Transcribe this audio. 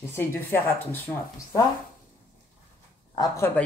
J'essaye de faire attention à tout ça. Après, bah,